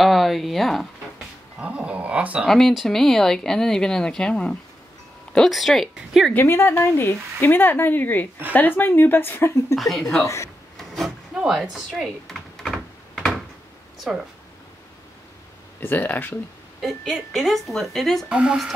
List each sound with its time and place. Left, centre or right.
0.0 s speech: centre
1.6 s speech: centre
2.4 s speech: centre
6.3 s speech: left
9.8 s speech: centre
10.2 s speech: left
10.8 s a sound: centre
14.1 s speech: centre
15.8 s speech: left
17.1 s speech: centre
18.3 s speech: centre